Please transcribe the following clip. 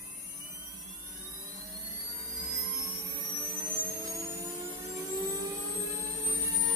(no speech)